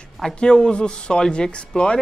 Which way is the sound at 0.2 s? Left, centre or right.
Centre.